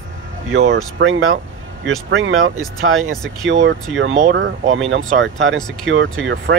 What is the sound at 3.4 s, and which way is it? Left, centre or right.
Speech, right.